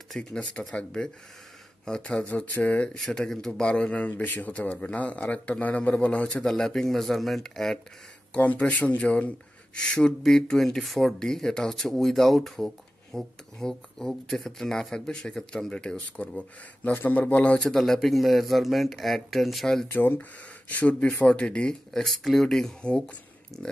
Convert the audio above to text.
থিকনেসটা থাকবে, অর্থাৎ হচ্ছে সেটা কিন্তু 12 mm বেশি হতে পারবে না। আর একটা 9 নম্বরে বলা হয়েছে, the lapping measurement at compression zone should be 24 D। এটা হচ্ছে without hook, hook যেক্ষেত্রে না থাকবে সেক্ষেত্রে আমরা এটা ইউজ করব। 10 নম্বর বলা হয়েছে, the lapping measurement at tensile zone should be 40 D excluding hook।